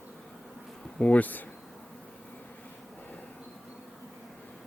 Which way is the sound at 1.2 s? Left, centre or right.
Left.